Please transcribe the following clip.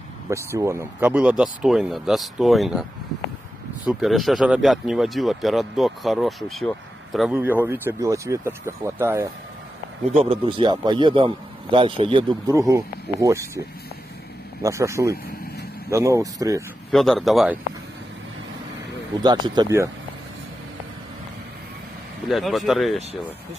Бастионом. Кобыла достойна, достойна. Супер. Еще жеребят не водила, передок хороший, все. Травы в его, видите, белоцветочка хватает. Ну, добро, друзья, поедем дальше. Еду к другу в гости на шашлык. До новых встреч. Федор, давай. Удачи тебе. Блять, батарея села.